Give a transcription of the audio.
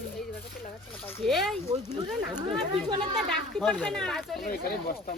এই ওইগুলো না পিছনে তো ডাকতে পারবে না।